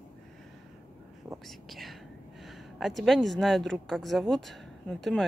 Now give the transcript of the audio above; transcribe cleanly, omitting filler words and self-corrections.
Флоксики. А тебя не знаю, друг, как зовут, но ты мой.